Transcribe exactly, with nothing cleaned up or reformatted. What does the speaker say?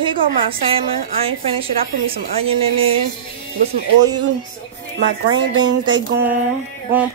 Here go my salmon. I ain't finished it. I put me some onion in there with some oil. My green beans, they gone. Gone.